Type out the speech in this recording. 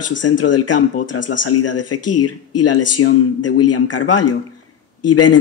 Su centro del campo tras la salida de Fekir y la lesión de William Carvalho, y ven.